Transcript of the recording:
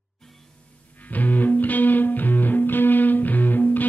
(no speech)